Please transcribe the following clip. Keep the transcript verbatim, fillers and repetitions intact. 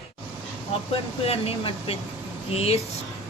เพราะเพื่อนๆนี่มันเป็นยีสต์